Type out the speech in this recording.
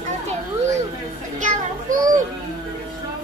Okay, woo.